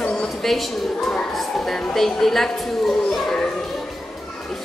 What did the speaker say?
Motivation talks for them. They like to.